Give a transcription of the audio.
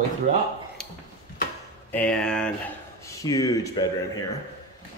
Throughout. And huge bedroom here.